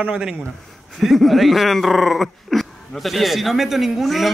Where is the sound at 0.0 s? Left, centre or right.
Centre.